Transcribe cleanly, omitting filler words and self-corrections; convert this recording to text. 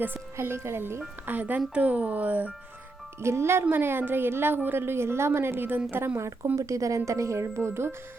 ಹಳ್ಳಿಗಳಲ್ಲಿ ಅದಂತೂ ಎಲ್ಲರ ಮನೆ, ಅಂದರೆ ಎಲ್ಲ ಊರಲ್ಲೂ ಎಲ್ಲ ಮನೇಲೂ ಇದೊಂಥರ ಮಾಡ್ಕೊಂಬಿಟ್ಟಿದ್ದಾರೆ ಅಂತಲೇ ಹೇಳ್ಬೋದು.